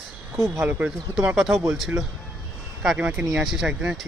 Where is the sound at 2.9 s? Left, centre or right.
Centre.